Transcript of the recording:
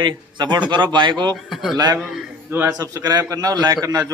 Support करो भाई को, लाइक जो है सब्सक्राइब करना और लाइक करना।